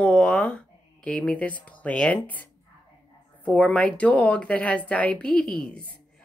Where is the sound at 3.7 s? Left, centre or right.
Centre.